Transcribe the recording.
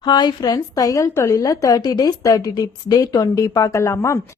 Hi friends, தையல் தொழிலில் 30 days 30 tips day 20 பார்க்கலாமா?